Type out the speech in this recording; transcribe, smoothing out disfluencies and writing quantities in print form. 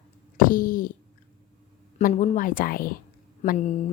ที่ มันวุ่นวายใจ มัน